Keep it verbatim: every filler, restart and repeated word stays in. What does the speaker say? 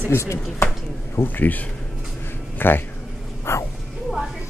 Six fifty for two. Oh, jeez. Okay. Wow.